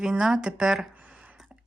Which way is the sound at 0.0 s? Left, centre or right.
Centre.